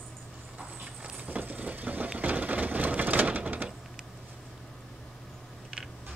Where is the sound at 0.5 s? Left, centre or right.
Right.